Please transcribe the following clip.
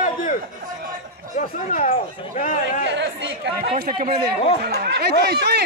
Encosta a câmera dele. Encosta lá. Ei, tô aí, tô aí.